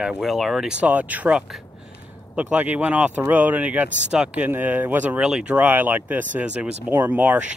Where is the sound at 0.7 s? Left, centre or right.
Right.